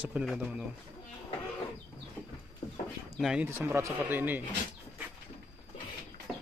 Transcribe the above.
Sebenarnya teman-teman. Nah, ini disemprot seperti ini.